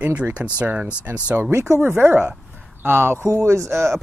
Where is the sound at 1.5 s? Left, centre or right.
Right.